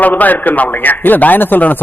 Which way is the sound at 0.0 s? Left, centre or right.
Left.